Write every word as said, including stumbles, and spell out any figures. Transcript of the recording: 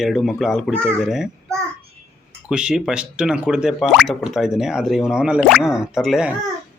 ಎರಡು ಮಕ್ಕಳು ಹಾಲು ಕುಡಿತಾ ಇದ್ದಾರೆ. ಖುಷಿ ಫಸ್ಟ್ ನಾನು ಕುಡ್ದೆಪ್ಪ ಅಂತ ಕೊಡ್ತಾ ಇದ್ದಾನೆ. ಆದರೆ ಇವನು ಅವನಲ್ಲ, ಇವನು ತರಲೆ.